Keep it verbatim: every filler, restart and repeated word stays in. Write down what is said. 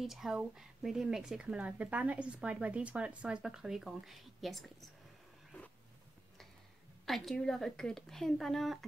Detail really makes it come alive. The banner is inspired by these violet designs by Chloe Gong. Yes, please. I do love a good pin banner.